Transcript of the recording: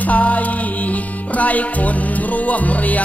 ไทย ไรคนร่วมเรียง